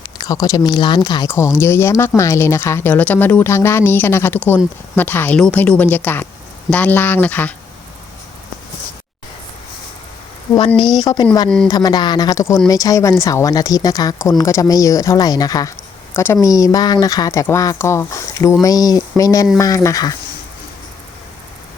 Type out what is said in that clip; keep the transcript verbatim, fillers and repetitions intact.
เขาก็จะมีร้านขายของเยอะแยะมากมายเลยนะคะ เดี๋ยวเราจะมาดูทางด้านนี้กันนะคะ ทุกคนมาถ่ายรูปให้ดูบรรยากาศด้านล่างนะคะ วันนี้ก็เป็นวันธรรมดานะคะ ทุกคนไม่ใช่วันเสาร์วันอาทิตย์นะคะ คนก็จะไม่เยอะเท่าไหร่นะคะ ก็จะมีบ้างนะคะ แต่ว่าก็ดูไม่ไม่แน่นมากนะคะ